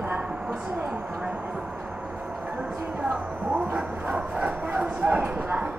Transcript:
は越谷に停まります。途中の大久保、北越谷駅は。